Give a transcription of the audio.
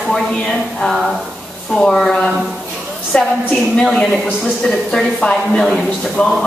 For him for 17 million. It was listed at 35 million. Mr. Blom.